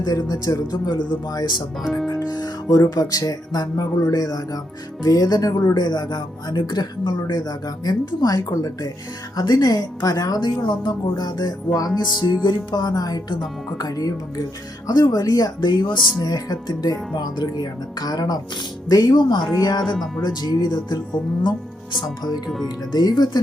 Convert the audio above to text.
തരുന്ന ചെറുതും വലുതുമായ സമ്മാനങ്ങൾ ഒരു പക്ഷേ നന്മകളുടേതാകാം, വേദനകളുടേതാകാം, അനുഗ്രഹങ്ങളുടേതാകാം, എന്തുമായിക്കൊള്ളട്ടെ, അതിനെ പരാതികളൊന്നും കൂടാതെ വാങ്ങി സ്വീകരിപ്പാനായിട്ട് നമുക്ക് കഴിയുമെങ്കിൽ അത് വലിയ ദൈവസ്നേഹത്തിന്റെ മാതൃകയാണ്. കാരണം ദൈവം അറിയാതെ നമ്മുടെ ജീവിതത്തിൽ ഒന്നും സംഭവിക്കുകയില്ല. ദൈവത്തിന്.